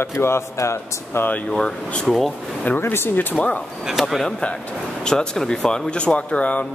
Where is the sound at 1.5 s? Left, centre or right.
Centre.